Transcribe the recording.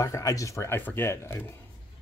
I forget.